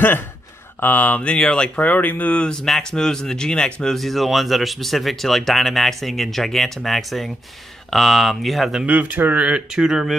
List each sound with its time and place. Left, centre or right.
0.7 s speech: left
1.3 s speech: centre
1.8 s speech: left
2.5 s speech: centre
3.9 s speech: centre
8.8 s speech: right; by 10.1 s centre